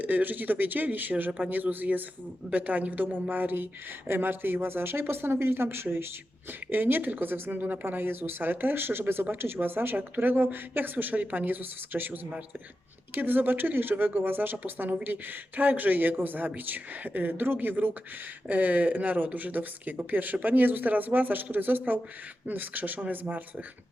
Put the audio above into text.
Żydzi dowiedzieli się, że Pan Jezus jest w Betanii, w domu Marii, Marty i Łazarza i postanowili tam przyjść. Nie tylko ze względu na Pana Jezusa, ale też, żeby zobaczyć Łazarza, którego, jak słyszeli, Pan Jezus wskrzesił z martwych. I kiedy zobaczyli żywego Łazarza, postanowili także jego zabić. Drugi wróg narodu żydowskiego. Pierwszy Pan Jezus, teraz Łazarz, który został wskrzeszony z martwych.